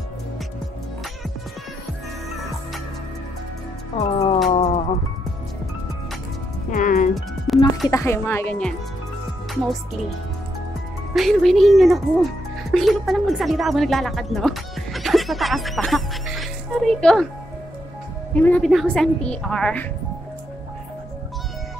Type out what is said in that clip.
Oh. Yan. Makikita kayo mga ganyan. Mostly. Ay, ano ba yun? Nahingal ako. Ang hirap palang magsalita habang naglalakad, no? Tapos pataas pa. Aray ko. Ay, malapit na ako sa MTR.